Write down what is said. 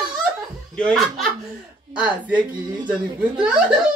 Ndio hii. Ah, sieki, acha nifute.